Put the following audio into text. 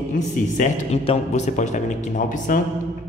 Em si, certo? Então você pode estar vindo aqui na opção.